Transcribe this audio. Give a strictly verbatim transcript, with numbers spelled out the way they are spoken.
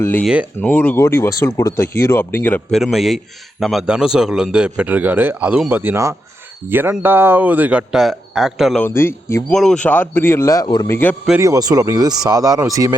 நூறு கோடி வசூல் கொடுத்த ஹீரோ அப்படிங்கிற பெருமையை நம்ம தனுஷ் அவர்கள் வந்து பெற்றிருக்காரு. அதுவும் பார்த்தீங்கன்னா இரண்டாவது கட்ட ஆக்டரில் வந்து இவ்வளவு ஷார்ட் பீரியடில் ஒரு மிகப்பெரிய வசூல் அப்படிங்கிறது சாதாரண விஷயமே.